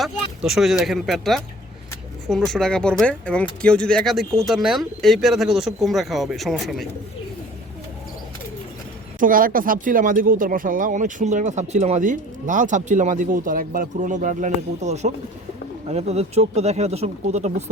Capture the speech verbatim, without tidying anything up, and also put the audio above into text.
দর্শক, এই যে দেখেন পেয়ারটা পনেরোশো টাকা পড়বে এবং কেউ যদি একাধিক কবুতর নেন, এই পেয়ারা থেকে দর্শক কম রাখা হবে, সমস্যা নেই। দর্শক, আর একটা সাপচিলা মাদি কবুতর, মাশাআল্লাহ অনেক সুন্দর একটা সাপচিলা মাদি, লাল সাপচিলা মাদি কবুতর, একবারে পুরোনো ব্লাড লাইনের কবুতর। দর্শক, আমি আপনাদের চোখটা দেখাই দর্শক, কবুতরটা বুঝতে।